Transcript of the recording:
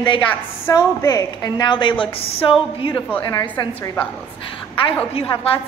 They got so big and now they look so beautiful in our sensory bottles. I hope you have lots